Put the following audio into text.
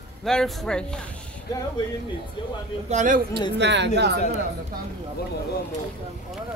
Very fresh.